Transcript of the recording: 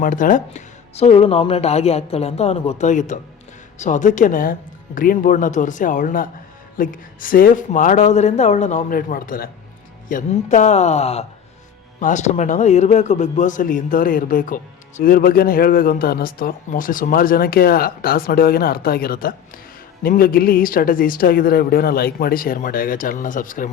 ಮಾಡ್ತಾಳೆ. ಸೊ ಇವಳು ನಾಮಿನೇಟ್ ಆಗಿ ಆಗ್ತಾಳೆ ಅಂತ ಅವನಿಗೆ ಗೊತ್ತಾಗಿತ್ತು. ಸೊ ಅದಕ್ಕೇ ಗ್ರೀನ್ ಬೋರ್ಡ್ನ ತೋರಿಸಿ ಅವಳನ್ನ ಲೈಕ್ ಸೇಫ್ ಮಾಡೋದ್ರಿಂದ ಅವಳನ್ನ ನಾಮಿನೇಟ್ ಮಾಡ್ತಾನೆ. ಎಂಥ ಮಾಸ್ಟರ್ ಮೈಂಡ್ ಅಂದರೆ ಇರಬೇಕು ಬಿಗ್ ಬಾಸಲ್ಲಿ, ಇಂಥವರೇ ಇರಬೇಕು. ಸೊ ಇದ್ರ ಬಗ್ಗೆನೇ ಹೇಳಬೇಕು ಅಂತ ಅನ್ನಿಸ್ತು. ಮೋಸ್ಟ್ಲಿ ಸುಮಾರು ಜನಕ್ಕೆ ಟಾಸ್ಕ್ ನಡೆಯುವಾಗೇ ಅರ್ಥ ಆಗಿರುತ್ತೆ. ನಿಮಗೆ ಗಿಲ್ಲಿ ಈ ಸ್ಟ್ರಾಟಜಿ ಇಷ್ಟ ಆಗಿದ್ರೆ ವಿಡಿಯೋನ ಲೈಕ್ ಮಾಡಿ, ಶೇರ್ ಮಾಡಿ, ಹಾಗೆ ಚಾನಲ್ನ ಸಬ್ಸ್ಕ್ರೈಬ್.